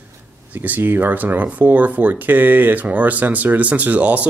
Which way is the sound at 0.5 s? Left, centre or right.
Right.